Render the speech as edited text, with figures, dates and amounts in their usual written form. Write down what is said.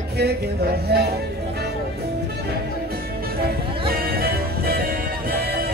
Kick in the head.